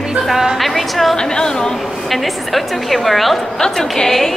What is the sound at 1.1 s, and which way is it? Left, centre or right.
Speech, left.